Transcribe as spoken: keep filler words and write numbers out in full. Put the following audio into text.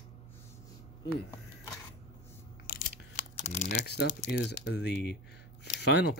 Mm. Next up is the final